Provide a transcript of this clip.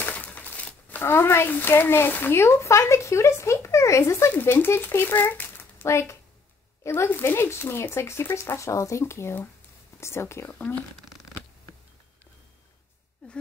Oh my goodness, you find the cutest paper. Is this like vintage paper? Like, it looks vintage to me. It's like super special. Thank you. It's so cute. Let me. This